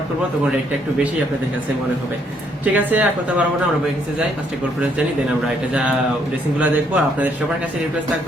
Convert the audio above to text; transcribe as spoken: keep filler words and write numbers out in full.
করবো, তখন রেটটা একটু বেশি আপনাদের কাছে মনে হবে। ঠিক আছে, আর কথা বাড়াবো না, আমরা বইয়ের কাছে যাই, ফার্স্টে গল্পটা জানি, দেন আমরা এটা যা ড্রেসিংগুলো দেখবো। আর আপনাদের সবার কাছে রিকোয়েস্ট থাকবে।